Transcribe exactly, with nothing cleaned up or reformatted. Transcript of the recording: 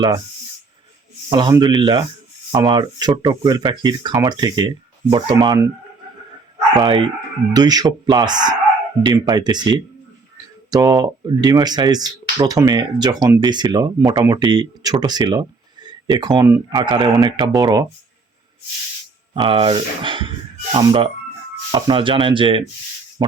আলহামদুলিল্লাহ, আমার ছোট্ট কোয়েল পাখির খামার থেকে বর্তমান প্রায় দুইশো প্লাস ডিম পাইতেছি। তো ডিমের সাইজ প্রথমে যখন দিয়েছিল মোটামুটি ছোট ছিল, এখন আকারে অনেকটা বড়। আর আমরা আপনারা জানেন যে।